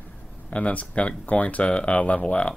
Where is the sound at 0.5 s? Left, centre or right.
Left.